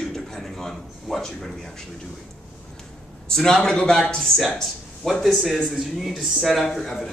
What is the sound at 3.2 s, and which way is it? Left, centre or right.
Speech, centre.